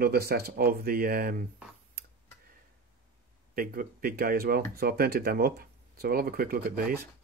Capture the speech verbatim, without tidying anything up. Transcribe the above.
Another set of the um, big, big guy as well. So I painted them up. So we'll have a quick look at these.